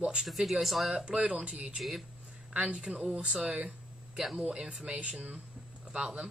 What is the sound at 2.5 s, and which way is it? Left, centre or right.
Speech, right.